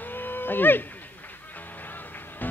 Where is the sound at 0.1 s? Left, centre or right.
Left.